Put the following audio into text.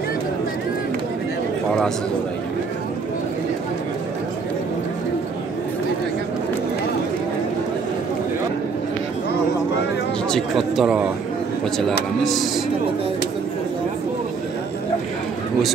Qorasi zo'r ekan. Kichik kattaroq buqachalarimiz.